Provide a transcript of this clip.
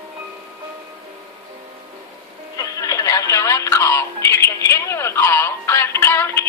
This is an SOS call. To continue a call, press pound key.